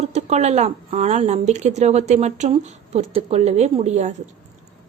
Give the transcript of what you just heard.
பொறுத்து கொள்ளலாம், ஆனால் நம்பிக்கை துரோகத்தை மட்டும் பொறுத்து கொள்ளவே முடியாது.